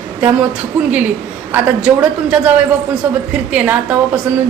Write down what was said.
त्यामुळं थकून गेली. आता जेवढं तुमच्या जावई बापूंसोबत फिरते ना, तेव्हापासून.